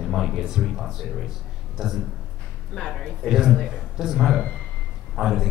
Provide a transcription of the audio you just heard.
It might be a three-part series. It doesn't matter. It doesn't matter. I don't think.